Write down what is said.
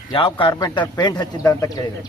ಯಾವ carpenter paint ಹಚ್ಚಿದ್ದ ಅಂತ ಕೇಳಿದ್ರು.